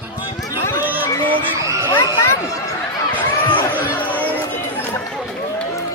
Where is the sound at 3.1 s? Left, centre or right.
Left.